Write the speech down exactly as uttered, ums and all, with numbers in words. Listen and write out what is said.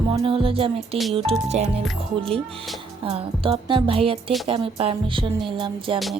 মনে হলো যে আমি একটা ইউটিউব চ্যানেল খুলি। তো আপনার ভাইয়ার থেকে আমি পারমিশন নিলাম যে আমি।